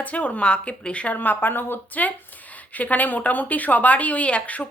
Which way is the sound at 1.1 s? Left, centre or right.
Left.